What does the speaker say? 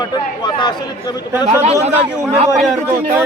वाटा असेल इतका मी तुम्हाला त्यांचा दोन जागी उमेदवारी अर्ज होता.